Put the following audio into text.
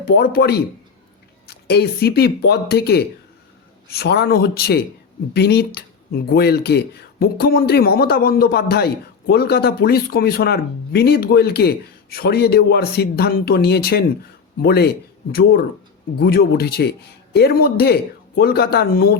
পরপরই এই সিপি পদ থেকে সরানো হচ্ছে বিনীত গোয়েলকে। মুখ্যমন্ত্রী মমতা বন্দ্যোপাধ্যায় কলকাতা পুলিশ কমিশনার বিনীত গোয়েলকে সরিয়ে দেওয়ার সিদ্ধান্ত নিয়েছেন বলে জোর গুজব উঠেছে। এর মধ্যে কলকাতার